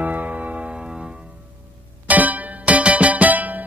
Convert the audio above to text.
(no speech)